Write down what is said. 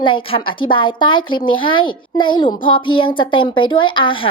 ในคำอธิบายใต้คลิปนี้ให้ ในหลุมพอเพียงจะเต็มไปด้วยอาหาร